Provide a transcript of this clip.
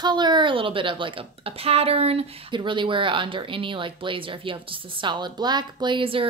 Color, a little bit of like a pattern. You could really wear it under any like blazer if you have just a solid black blazer.